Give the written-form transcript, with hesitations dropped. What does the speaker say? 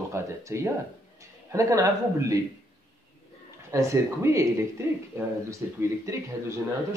قاطع التيار. حنا كنعرفوا باللي un circuit électrique، هاد le circuit électrique، هاد le générateur.